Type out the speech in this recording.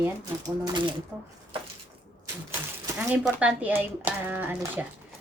Ayan, napuno na niya ito. Okay. Ang importante ay, ano siya,